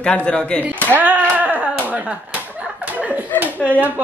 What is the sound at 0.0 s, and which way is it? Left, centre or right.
Speech, left.